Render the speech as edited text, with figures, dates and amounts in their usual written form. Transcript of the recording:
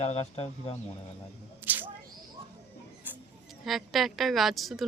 চার গাছটাও কিভাবে মরে গেল আজকে। একটা একটা গাছ শুধু।